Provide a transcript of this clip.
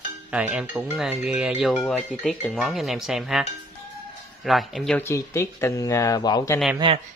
Rồi em cũng ghi vô chi tiết từng món cho anh em xem ha. Rồi em vô chi tiết từng bộ cho anh em ha.